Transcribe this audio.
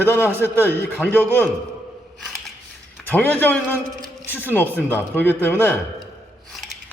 재단을 하실 때 이 간격은 정해져 있는 치수는 없습니다. 그렇기 때문에.